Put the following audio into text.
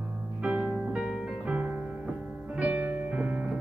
(no speech)